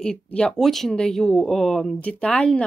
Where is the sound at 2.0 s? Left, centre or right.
Left.